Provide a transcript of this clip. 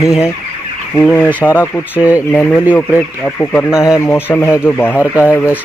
है, सारा कुछ मैनुअली ऑपरेट आपको करना है। मौसम है जो बाहर का है वैसे।